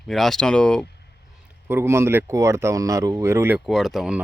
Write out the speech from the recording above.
మీ రాష్ట్రంలో పురుగు మందులు ఎక్కువ వాడుతూ ఉన్నారు, ఎరువులు ఎక్కువ వాడుతూ ఉన్నారు.